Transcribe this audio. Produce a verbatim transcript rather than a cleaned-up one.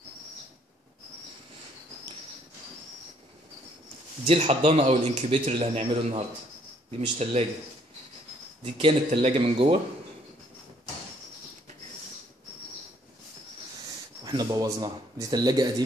دي الحضانة أو ال incubator اللي هنعمله النهارده. دي مش تلاجة، دي كانت تلاجة من جوه وإحنا بوظناها. دي تلاجة قديمة.